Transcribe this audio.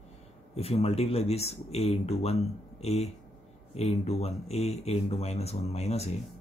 If you multiply this, a into 1 a, a into 1 a, a into minus 1 minus a.